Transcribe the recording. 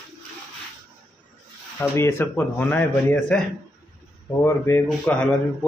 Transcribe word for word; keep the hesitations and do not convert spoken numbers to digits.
अब ये सबको धोना है बढ़िया से। और बैगों का हालत भी।